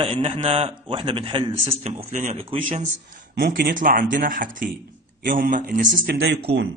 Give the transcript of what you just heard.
ان إحنا وإحنا بنحل system of linear equations ممكن يطلع عندنا حاجتين، إيه هما؟ ان ال system ده يكون.